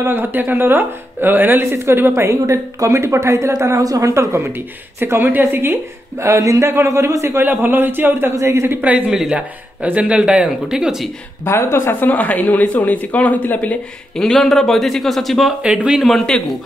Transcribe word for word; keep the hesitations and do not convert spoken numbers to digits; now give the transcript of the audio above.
ହତ୍ୟାକାଣ୍ଡର ଆନାଲିସିସ୍ କରିବା ପାଇଁ ଗୋଟେ କମିଟି ପଠା ହେଇଥିଲା, ତା ନାଁ ହେଉଛି ହଣ୍ଟର କମିଟି। ସେ କମିଟି ଆସିକି ନିନ୍ଦା କ'ଣ କରିବ, ସେ କହିଲା ଭଲ ହେଇଛି, ଆହୁରି ତାକୁ ଯାଇକି ସେଠି ପ୍ରାଇଜ୍ ମିଳିଲା ଜେନେରାଲ ଡାୟରଙ୍କୁ। ଠିକ୍ ଅଛି। ଭାରତ ଶାସନ ଆଇନ ଉଣେଇଶହ ଉଣେଇଶ କ'ଣ ହେଇଥିଲା ପିଲେ? ଇଂଲଣ୍ଡର ବୈଦେଶିକ ସଚିବ ଏଡୱିନ୍ ମଣ୍ଟେଗୁ।